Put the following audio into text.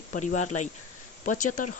परिवारलाई 75।